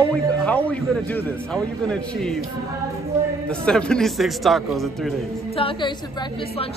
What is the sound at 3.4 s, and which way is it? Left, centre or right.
A man's voice, centre.